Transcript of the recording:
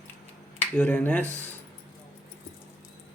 Uranus.